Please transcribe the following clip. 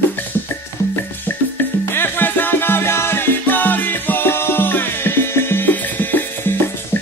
(no speech)